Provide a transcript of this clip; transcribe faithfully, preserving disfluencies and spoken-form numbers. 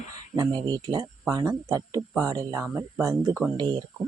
நம்ம வீட்டில் பணம் தட்டுப்பாடு இல்லாமல் வந்து கொண்டே இருக்கும்.